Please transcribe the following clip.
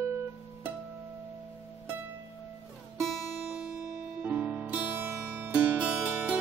(no speech)